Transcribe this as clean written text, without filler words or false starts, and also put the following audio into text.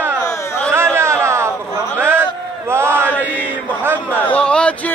صل على محمد وآل محمد. وعجل.